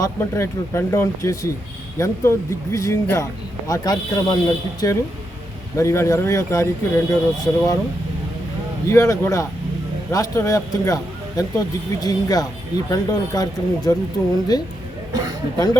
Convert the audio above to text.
Document రైటర్లు pen down చేసి ఎంతో దిగ్విజయంగా ఆ కార్యక్రమాన్ని నడిపించారు. మరి ఇవాళ 20వ తారీఖు రెండో రోజు శనివారం. ఈవేళ కూడా రాష్ట్ర వ్యాప్తంగా ఎంతో దిగ్విజయంగా ఈ పెన్ డౌన్ కార్యక్రమం జరుగుతూ ఉంది. ఈ పెన్